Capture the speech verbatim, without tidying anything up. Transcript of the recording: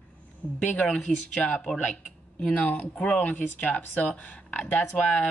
bigger on his job or like, you know, grow on his job. So uh, that's why.